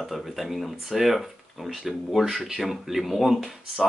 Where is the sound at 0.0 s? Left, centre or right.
Centre.